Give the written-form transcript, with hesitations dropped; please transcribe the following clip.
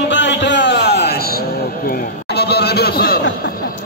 Qaytish. Bersin.